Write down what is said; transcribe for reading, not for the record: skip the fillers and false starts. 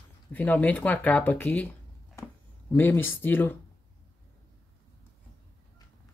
E finalmente com a capa aqui, mesmo estilo.